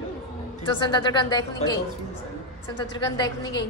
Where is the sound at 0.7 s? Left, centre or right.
Centre.